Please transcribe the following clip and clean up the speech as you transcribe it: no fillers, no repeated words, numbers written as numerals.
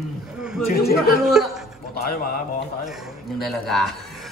Vừa nhúng ăn luôn ạ. Bỏ tái cho mà, bỏ tái cho. Nhưng đây là gà.